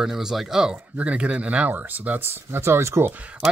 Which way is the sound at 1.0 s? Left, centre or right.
Right.